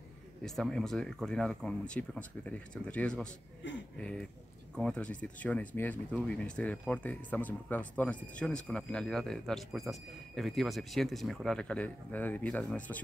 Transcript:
Hemos coordinado con el municipio, con Secretaría de Gestión de Riesgos, con otras instituciones, MIES, MIDUVI, Ministerio de Deporte. Estamos involucrados todas las instituciones con la finalidad de dar respuestas efectivas, eficientes y mejorar la calidad de vida de nuestros ciudadanos.